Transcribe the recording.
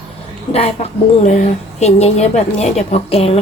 ได้ผักบุ้งเลยนะเห็นเยอะๆแบบนี้เดี๋ยวพอแกง